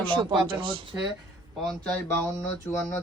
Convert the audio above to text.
Long পাবেন হচ্ছে 50, 52, 54।